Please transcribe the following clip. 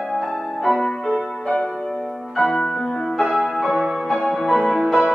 (no speech)